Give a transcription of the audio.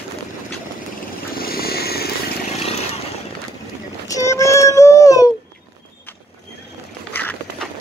Kibila.